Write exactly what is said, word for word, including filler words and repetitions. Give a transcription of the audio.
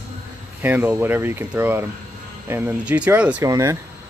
handle whatever you can throw at them. And then the G T R that's going in.